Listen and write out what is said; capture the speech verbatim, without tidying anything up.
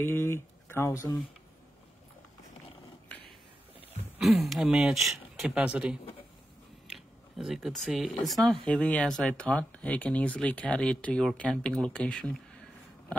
Three thousand M A H capacity. As you could see, it's not heavy as I thought. You can easily carry it to your camping location.